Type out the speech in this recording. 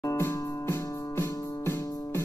(no speech)